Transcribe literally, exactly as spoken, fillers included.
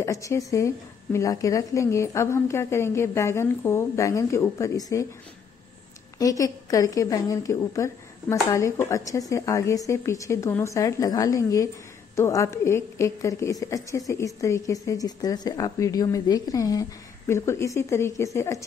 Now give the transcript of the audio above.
अच्छे से मिला के रख लेंगे। अब हम क्या करेंगे, बैंगन को बैंगन के ऊपर इसे एक एक करके बैंगन के ऊपर मसाले को अच्छे से आगे से पीछे दोनों साइड लगा लेंगे। तो आप एक एक करके इसे अच्छे से इस तरीके से, जिस तरह से आप वीडियो में देख रहे हैं, बिल्कुल इसी तरीके से अच्छे।